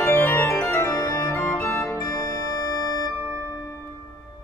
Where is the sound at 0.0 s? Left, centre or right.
Left.